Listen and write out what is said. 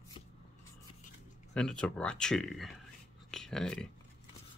And it's a Raichu. Okay.